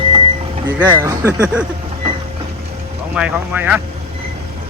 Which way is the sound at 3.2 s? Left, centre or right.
Centre.